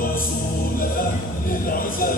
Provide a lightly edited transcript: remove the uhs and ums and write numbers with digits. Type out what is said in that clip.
رسول أهل العزائم.